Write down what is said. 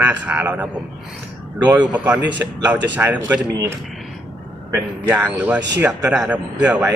น้าขาเรานะผม โดยอุปกรณ์ที่เราจะใช้นะผมก็จะมี เป็นยางหรือว่าเชือกก็ได้นะผมเพื่อไว้